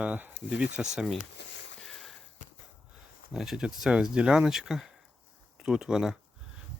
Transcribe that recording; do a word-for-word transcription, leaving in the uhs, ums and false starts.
Дивіться самі. Значить, оце ось діляночка. Тут вона.